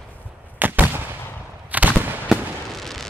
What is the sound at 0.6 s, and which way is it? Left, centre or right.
Gunshot, right.